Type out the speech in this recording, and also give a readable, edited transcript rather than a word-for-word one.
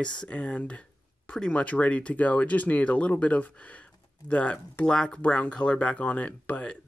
And pretty much ready to go. It just needed a little bit of that black brown color back on it, but